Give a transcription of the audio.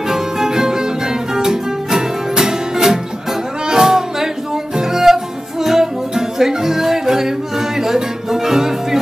Homens de um cravo fama, sem beira nem beira, do perfil.